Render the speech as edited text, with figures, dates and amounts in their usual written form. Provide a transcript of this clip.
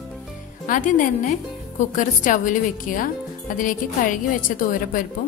ആദ്യം തന്നെ കുക്കർ സ്റ്റൗവിൽ വെക്കുക. അതിലേക്ക് കഴുകി വെച്ച തൂരപ്പരിപ്പും